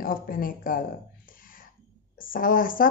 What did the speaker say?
of Pentacle. Salah satu